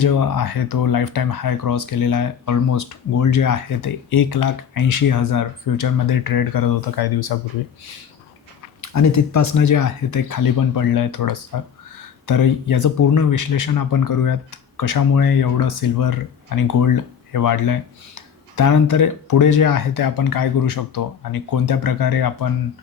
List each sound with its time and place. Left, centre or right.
0.0 s speech: left
8.8 s speech: left